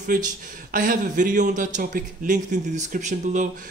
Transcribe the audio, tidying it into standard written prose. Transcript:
Fridge. I have a video on that topic linked in the description below.